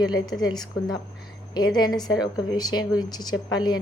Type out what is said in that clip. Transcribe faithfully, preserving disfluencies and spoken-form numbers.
అయితే తెలుసుకుందాం. ఏదైనా సరే ఒక విషయం గురించి చెప్పాలి.